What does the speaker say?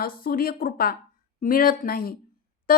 सूर्यकृपा मिळत नाही. तर.